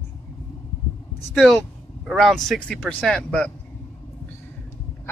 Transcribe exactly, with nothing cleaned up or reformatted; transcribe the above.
Still around sixty percent, but